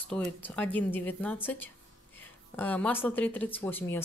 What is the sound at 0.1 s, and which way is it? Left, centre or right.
Speech, centre.